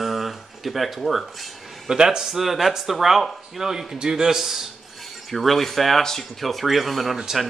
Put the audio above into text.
Get back to work. But that's the route. You know, you can do this. If you're really fast, you can kill 3 of them in under 10